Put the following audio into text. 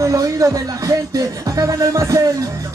El oído de la gente. Acá gana el más el.